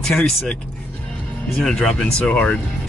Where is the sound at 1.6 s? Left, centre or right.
Centre.